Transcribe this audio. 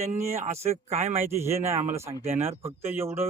त्यांनी असं काय माहिती हे नाही आम्हाला सांगता येणार, फक्त एवढं.